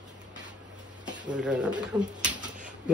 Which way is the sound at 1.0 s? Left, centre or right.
Centre.